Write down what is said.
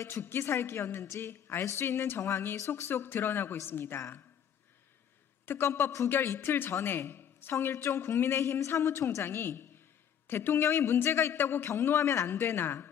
죽기 살기였는지 알 수 있는 정황이 속속 드러나고 있습니다. 특검법 부결 이틀 전에 성일종 국민의힘 사무총장이 대통령이 문제가 있다고 경로하면 안 되나.